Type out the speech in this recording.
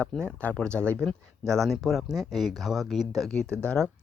আপনি তারপর জ্বালাইবেন। জ্বালানির পর আপনি এই গাওয়া ঘি দ্বারা।